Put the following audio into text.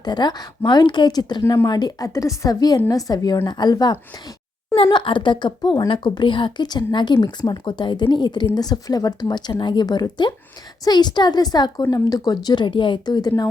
ಥರ ಮಾವಿನಕಾಯಿ ಚಿತ್ರಾನ್ನ ಮಾಡಿ ಅದರ ಸವಿಯನ್ನು ಸವಿಯೋಣ ಅಲ್ವಾ? ನಾನು ಅರ್ಧ ಕಪ್ಪು ಒಣ ಕೊಬ್ಬರಿ ಹಾಕಿ ಚೆನ್ನಾಗಿ ಮಿಕ್ಸ್ ಮಾಡ್ಕೋತಾ ಇದ್ದೀನಿ. ಇದರಿಂದ ಸ್ವಲ್ಪ ಫ್ಲೇವರ್ ತುಂಬ ಚೆನ್ನಾಗಿ ಬರುತ್ತೆ. ಸೊ ಇಷ್ಟಾದರೆ ಸಾಕು, ನಮ್ಮದು ಗೊಜ್ಜು ರೆಡಿ ಆಯಿತು. ಇದನ್ನು ನಾವು.